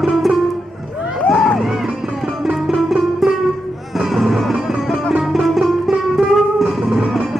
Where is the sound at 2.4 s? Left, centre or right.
Centre.